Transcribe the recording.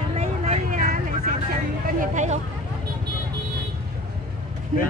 Lấy xem có nhìn thấy không?